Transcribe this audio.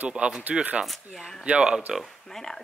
Op avontuur gaan. Ja. Jouw auto. Mijn auto.